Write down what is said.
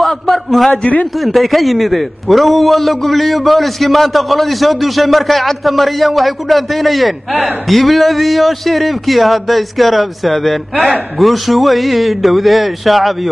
Akbar, muhaajiriintu intay ka yimideen? Warawowood la gubliyo booliskii maanta qoladii soo duushay markay cagta mariyeen waxay ku dhaantaynayeen gibladiyo shiribkii hadday iska rabsadeen, guushu way dhowdee shacab.